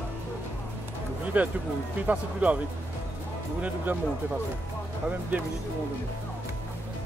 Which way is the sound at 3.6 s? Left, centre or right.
Right.